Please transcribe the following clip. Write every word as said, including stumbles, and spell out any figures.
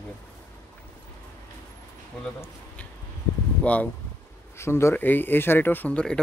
বলে দাও। ওয়াও, সুন্দর। এই এই শাড়িটাও সুন্দর। এটা।